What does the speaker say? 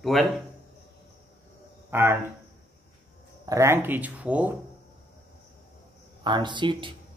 12 and rank is 4 and seat.